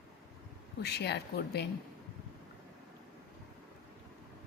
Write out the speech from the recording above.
ও share করবেন।